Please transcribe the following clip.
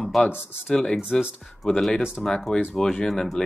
Bugs still exist with the latest macOS version and the